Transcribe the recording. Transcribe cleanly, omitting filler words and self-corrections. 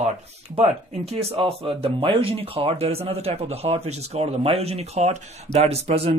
But in case of the myogenic heart, there is another type of the heart which is called the myogenic heart that is present.